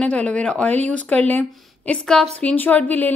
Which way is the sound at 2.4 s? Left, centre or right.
Left.